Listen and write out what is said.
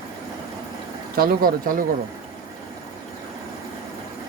চালু করো, চালু করো।